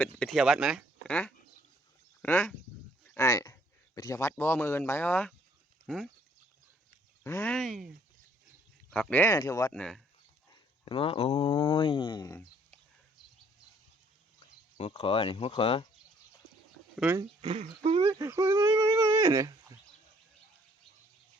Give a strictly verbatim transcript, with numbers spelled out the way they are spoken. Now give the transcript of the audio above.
ไปเที่ยววัดไหมฮะ ฮะ ไอ้ไปเที่ยววัดบ่มื้ออื่นไปบ่ หึ ไอ้ คักเด้เที่ยววัดน่ะ เห็นบ่โอ้ย หัวขอนี่หัวขอ เฮ้ยเฮ้ยเฮ้ยเฮ้ยเฮ้ยเนี่ย